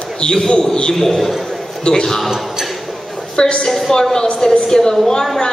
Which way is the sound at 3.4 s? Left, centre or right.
Left.